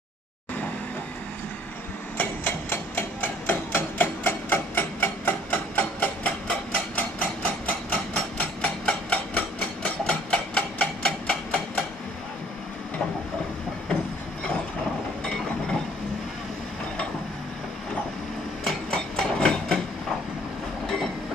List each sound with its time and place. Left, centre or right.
2.1 s a sound: left
6.2 s hammer: left
15.2 s mechanisms: centre
18.9 s hammer: centre
20.8 s train: centre